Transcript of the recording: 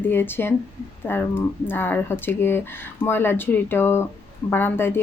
দিয়েছেন। আর হচ্ছে গিয়ে ময়লার ঝুড়িটাও বারান্দায় দিয়ে।